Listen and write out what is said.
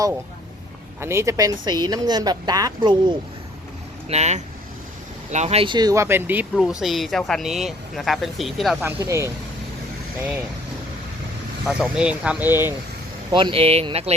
อันนี้จะเป็นสีน้ำเงินแบบ dark blue นะ เราให้ชื่อว่าเป็น Deep Blue Sea เจ้าคันนี้นะครับ เป็นสีที่เราทำขึ้นเอง นี่ ผสมเองทำเองพ่นเองนักเล